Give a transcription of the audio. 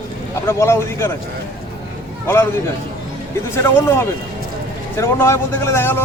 আপনার বলার অধিকার আছে, বলার অধিকার আছে, কিন্তু সেটা অন্য হবে না। সেটা অন্য হয় বলতে গেলে দেখা গেল।